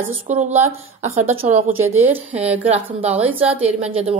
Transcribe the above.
Məclis qururlar. Axırda Koroğlu gedir Qıratın dalıyca, deyir mən gedib.